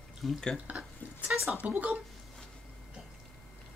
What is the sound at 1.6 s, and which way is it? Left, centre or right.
Speech, right.